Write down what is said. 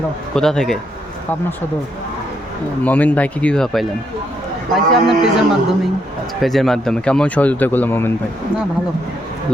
কোথা থেকে? পাবনা সদর। মমিন ভাইকে কীভাবে পাইলেন? পাইছি আপনার পেজের মাধ্যমেই। আচ্ছা, পেজের মাধ্যমে। কেমন সহযোগিতা করলো মমিন ভাই? না, ভালো।